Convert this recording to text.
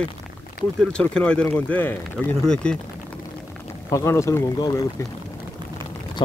골대를 저렇게 놔야 되는 건데 여기는 왜 이렇게 박아놔서 그런 건가? 왜 그렇게?